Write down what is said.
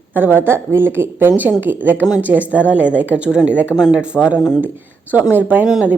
తర్వాత వీళ్ళకి పెన్షన్కి రికమెండ్ చేస్తారా లేదా, ఇక్కడ చూడండి రికమెండెడ్ ఫార్ అని ఉంది. సో మీరు పైన ఉన్న